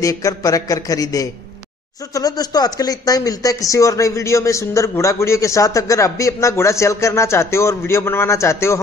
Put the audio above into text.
देखकर परख कर खरीदे। तो चलो दोस्तों, आज के लिए इतना ही। मिलता है किसी और नई वीडियो में सुंदर घोड़ा घोड़ियों के साथ। अगर आप भी अपना घोड़ा सेल करना चाहते हो और वीडियो बनवाना चाहते हो,